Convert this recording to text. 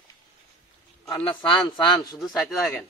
আর না সান সান শুধু চাইতে থাকেন।